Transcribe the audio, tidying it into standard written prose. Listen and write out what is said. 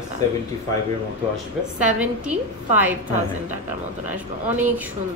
75 এর মতো আসবে। 75,000 টাকার মতন আসবে। অনেক সুন্দর।